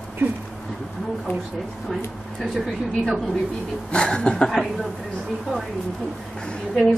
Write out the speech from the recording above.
Nunca usé esto, ¿eh? Yo he vivido muy bien. He parido tres hijos y he tenido.